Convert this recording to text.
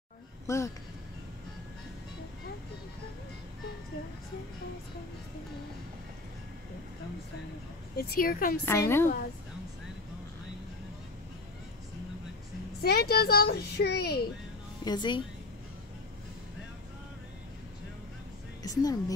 Look. It's Here Comes Santa Claus. Santa's on the tree. Is he? Isn't that amazing?